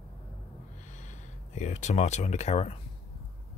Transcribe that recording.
There you go, tomato and a carrot.